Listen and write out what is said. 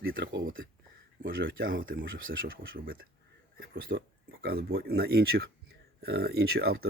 Літраховувати, може втягувати, може все, що хочеш робити. Я просто показую, бо на інші автори.